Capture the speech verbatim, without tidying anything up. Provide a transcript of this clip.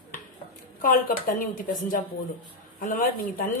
கால் cup தண்ணி ஊற்றி பிசைஞ்சா போதும். அந்த மாதிரி நீங்கள் தண்ணி.